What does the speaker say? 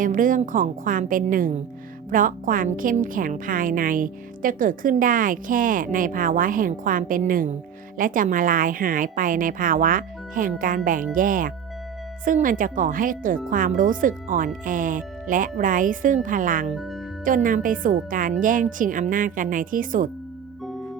เรื่องของความเป็นหนึ่ง เพราะความเข้มแข็งภายในจะเกิดขึ้นได้แค่ในภาวะแห่งความเป็นหนึ่ง และจะมาลายหายไปในภาวะแห่งการแบ่งแยก ซึ่งมันจะก่อให้เกิดความรู้สึกอ่อนแอและไร้ซึ่งพลัง จนนำไปสู่การแย่งชิงอำนาจกันในที่สุด